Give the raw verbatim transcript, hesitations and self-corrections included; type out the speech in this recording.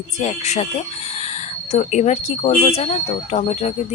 একসাথে। তো এবার কি করব জানো তো, টমেটোকে।